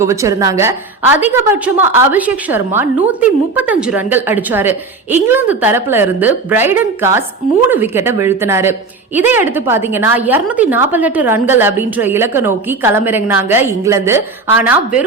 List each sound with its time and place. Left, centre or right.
0.0 s a woman's voice: centre